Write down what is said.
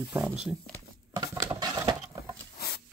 Promising.